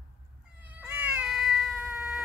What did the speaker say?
(no speech)